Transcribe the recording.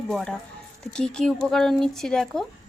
বড়া। তো কী কী উপকরণ নিচ্ছি দেখো।